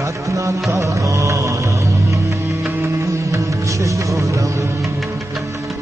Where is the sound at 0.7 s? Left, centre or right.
Right.